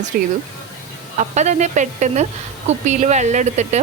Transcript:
ചെയ്തു. അപ്പം തന്നെ പെട്ടെന്ന് കുപ്പിയിൽ വെള്ളം എടുത്തിട്ട്.